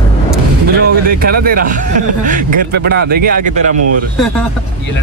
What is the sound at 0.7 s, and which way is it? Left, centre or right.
Speech, right.